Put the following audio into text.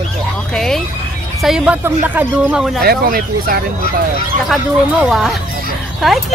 Po. Okay. Sa'yo ba itong nakadungaw na to? Ayan po, may pusa rin po tayo. Nakadungaw ah. Hi,